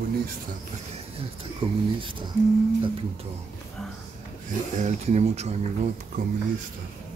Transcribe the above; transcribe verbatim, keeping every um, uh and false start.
Comunista, porque ella está comunista, la pintó. Él, él tiene muchos amigos comunistas.